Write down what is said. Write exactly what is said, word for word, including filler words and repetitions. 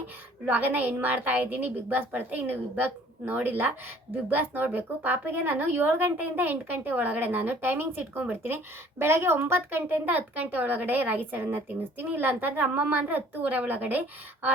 ವ್ಲಾಗನ್ನು end ಮಾಡ್ತಾ ಇದ್ದೀನಿ. Big boss ಬರುತ್ತೆ, ಇನ್ನು ಬಿಗ್ ಬಾಸ್ ನೋಡಿಲ್ಲ, ಬಿಗ್ ಬಾಸ್ ನೋಡಬೇಕು. ಪಾಪಗೆ ನಾನು ಏಳು ಗಂಟೆಯಿಂದ ಎಂಟು ಗಂಟೆ ಒಳಗಡೆ ನಾನು ಟೈಮಿಂಗ್ಸ್ ಇಟ್ಕೊಂಡ್ಬಿಡ್ತೀನಿ. ಬೆಳಗ್ಗೆ ಒಂಬತ್ತು ಗಂಟೆಯಿಂದ ಹತ್ತು ಗಂಟೆ ಒಳಗಡೆ ರಾಗಿ ಸರನ್ನು ತಿನ್ನಿಸ್ತೀನಿ. ಇಲ್ಲ ಅಂತಂದರೆ ಅಮ್ಮಮ್ಮ ಅಂದರೆ ಹತ್ತೂವರೆ ಒಳಗಡೆ.